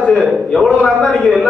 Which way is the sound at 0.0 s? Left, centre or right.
Centre.